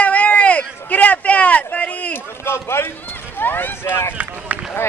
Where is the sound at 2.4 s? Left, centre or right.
Left.